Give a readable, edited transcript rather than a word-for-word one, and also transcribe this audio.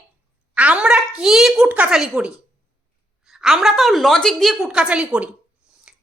আমরা কি কুটকাচালি করি, আমরা তাও লজিক দিয়ে কুটকাচালি করি।